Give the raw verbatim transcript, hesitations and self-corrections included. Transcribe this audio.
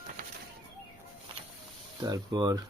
তারপর।